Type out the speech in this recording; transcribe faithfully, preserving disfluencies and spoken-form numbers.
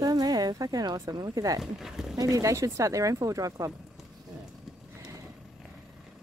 Yeah, fucking awesome. Look at that. Maybe they should start their own four-wheel drive club. Yeah.